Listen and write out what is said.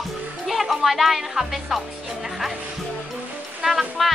แยกออกมาได้นะคะ เป็น 2 ชิ้นนะคะ น่ารักมาก